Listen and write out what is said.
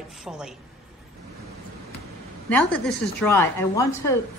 Fully. Now that this is dry, I want to